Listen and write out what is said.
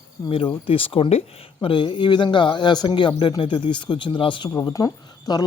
మీరు తీసుకోండి. మరి ఈ విధంగా యాసంగి అప్డేట్ని అయితే తీసుకొచ్చింది రాష్ట్ర ప్రభుత్వం. త్వరలో.